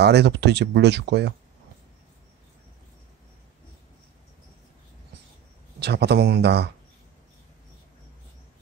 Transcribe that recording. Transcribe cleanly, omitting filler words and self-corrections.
아래서부터 이제 물려줄 거예요. 자, 받아먹는다.